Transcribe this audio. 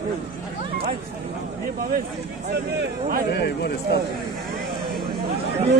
Ej, more stati.